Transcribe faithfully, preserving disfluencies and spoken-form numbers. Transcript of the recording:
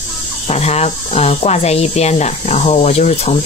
把它呃挂在一边的，然后我就是从。